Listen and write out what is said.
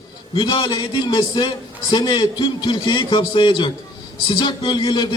Müdahale edilmezse seneye tüm Türkiye'yi kapsayacak. Sıcak bölgelerde.